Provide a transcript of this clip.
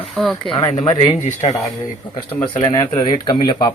ஆனா இந்த மாதிரி ரேஞ்ச் ஸ்டார்ட் ஆகுது. இப்போ கஸ்டமர் சில நேரத்துல ரேட் கம்மியில.